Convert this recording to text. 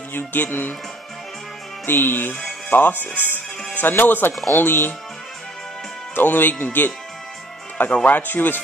You getting the bosses. So I know it's like the only way you can get like a Raichu is